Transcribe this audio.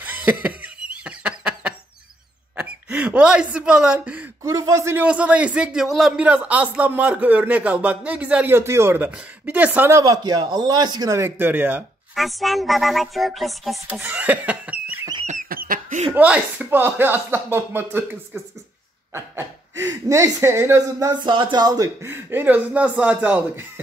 Vay sıpalar. Kuru fasulye olsa da yesek diyor. Ulan biraz aslan marka örnek al. Bak ne güzel yatıyor orada. Bir de sana bak ya. Allah aşkına Vektör ya. Aslan babama tu kıs kıs kıs. Vay sıpa, aslan babama tu kıs kıs kıs. Neyse en azından saati aldık. En azından saati aldık.